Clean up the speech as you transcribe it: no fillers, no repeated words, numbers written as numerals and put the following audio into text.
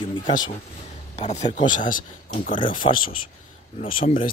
En mi caso, para hacer cosas con correos falsos. Los hombres.